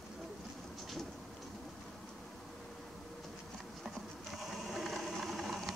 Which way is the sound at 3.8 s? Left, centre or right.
Centre.